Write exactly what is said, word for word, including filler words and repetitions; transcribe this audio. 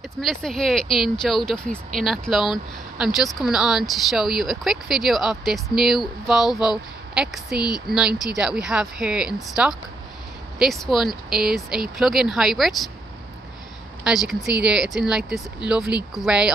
It's Melissa here in Joe Duffy's in Athlone. I'm just coming on to show you a quick video of this new Volvo X C ninety that we have here in stock. This one is a plug-in hybrid. As you can see there, it's in like this lovely grey.